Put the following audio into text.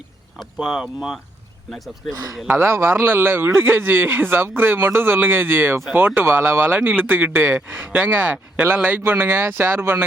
அப்பா அம்மா எனக்கு சப்ஸ்கிரைப் பண்ணி. அதான் வரலல்ல, விடுங்க ஜி. சப்ஸ்கிரைப் மட்டும் சொல்லுங்க ஜி. போட்டு வள வளன்னு இழுத்துக்கிட்டு. ஏங்க, எல்லாம் லைக் பண்ணுங்க, ஷேர் பண்ணுங்க.